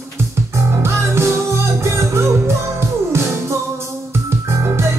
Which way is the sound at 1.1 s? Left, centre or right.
Right.